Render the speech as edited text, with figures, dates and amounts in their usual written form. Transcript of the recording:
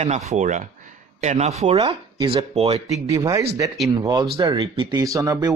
Anaphora. Anaphora is a poetic device that involves the repetition of a